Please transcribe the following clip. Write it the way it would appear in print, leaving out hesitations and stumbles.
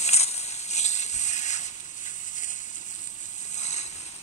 (no speech)